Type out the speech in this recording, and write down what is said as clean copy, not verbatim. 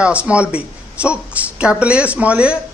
Small b. So capital A, small a.